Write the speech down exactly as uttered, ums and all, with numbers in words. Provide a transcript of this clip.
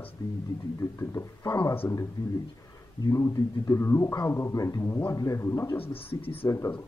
the, the, the, the, the farmers in the village, you know, the, the, the local government, the ward level, not just the city centers.